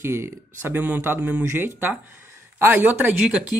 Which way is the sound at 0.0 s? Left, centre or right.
Right.